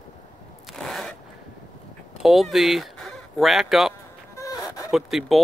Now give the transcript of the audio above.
Hold the rack up, put the bolt.